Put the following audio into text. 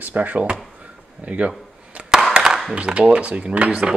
Special. There you go. There's the bullet, so you can reuse the